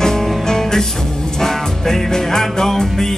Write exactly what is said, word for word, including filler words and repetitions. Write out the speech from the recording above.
It's showtime, baby, I don't mean.